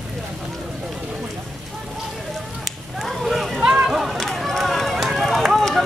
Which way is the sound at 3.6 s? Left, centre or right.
Centre.